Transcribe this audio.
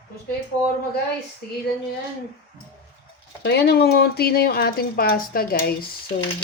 Tapos kayo forma, guys. Tigilan nyo yan. So, ayan, nangungunti na yung ating pasta, guys. So,